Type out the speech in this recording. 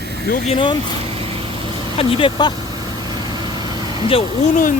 여기는 한 200바? 이제 오는.